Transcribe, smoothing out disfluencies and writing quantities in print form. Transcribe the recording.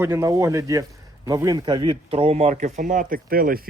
Сьогодні на огляді новинка від торгової марки Fanatec.